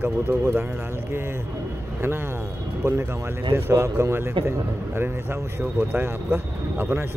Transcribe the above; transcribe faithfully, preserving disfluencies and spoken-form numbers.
कबूतरों को दाना डाल के है ना पुण्य कमा लेते हैं, सवाब कमा लेते हैं। अरे ऐसा वो शौक होता है आपका अपना।